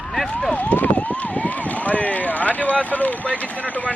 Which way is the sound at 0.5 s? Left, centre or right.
Left.